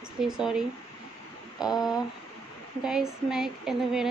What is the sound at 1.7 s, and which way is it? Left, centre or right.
Female singing, centre.